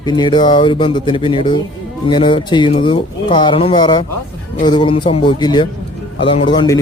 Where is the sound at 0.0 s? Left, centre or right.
Centre.